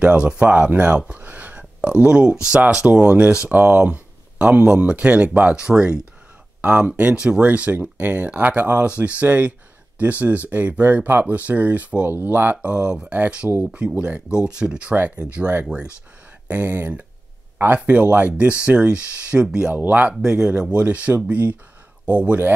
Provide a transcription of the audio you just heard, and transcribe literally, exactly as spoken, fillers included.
thousand five. Now, a little side story on this. Um, I'm a mechanic by trade. I'm into racing, and I can honestly say this is a very popular series for a lot of actual people that go to the track and drag race. And I feel like this series should be a lot bigger than what it should be, or what it